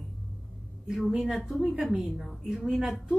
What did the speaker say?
Ilumina tú mi camino, ilumina tú.